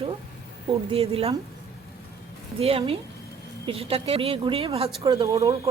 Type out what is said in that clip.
পুর দিয়ে দিলাম। দিয়ে আমি পিঠেটাকে ঘুরিয়ে ঘুরিয়ে ভাজ করে দেবো, রোল।